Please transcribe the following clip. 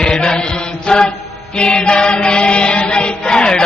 சொக்கிட வேலை.